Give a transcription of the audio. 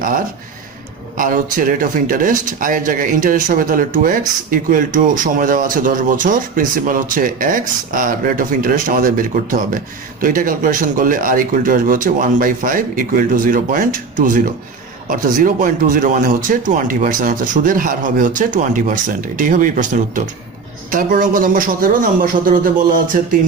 আর, আর হচ্ছে rate of interest, আয়ের জায়গায় ইন্টারেস্ট হবে তাহলে 2x equal to সময় দেওয়া আছে 10 বছর, প্রিন্সিপাল হচ্ছে x R rate of interest আমাদের বের করতে হবে। তো এটা ক্যালকুলেশন করলে আর ইকুয়াল টু আসবে হচ্ছে 1/5 ইকুয়াল টু 0.20, অর্থাৎ 0.20 মানে হচ্ছে 20%, অর্থাৎ সুদের হার হবে হচ্ছে 20%। এটাই হবে এই প্রশ্নের উত্তর। তারপর অঙ্ক নাম্বার 17, নাম্বার 17-তে বলা আছে তিন